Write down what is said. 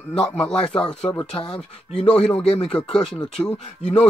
Knocked my lights out several times. You know he don't give me a concussion or two. You know.